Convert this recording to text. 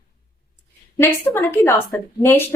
Next మనకి ఇలా వస్తుంది. నేషనల్.